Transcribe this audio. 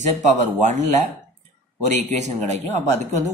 Z power ஒன்ல ஒரு equation கிடைக்கும். அப்போ அதுக்கு வந்து